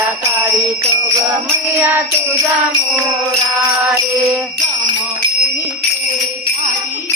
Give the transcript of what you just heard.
काढितो ग मैया तुझा मुरारी. जमवूनी तोरे सारी.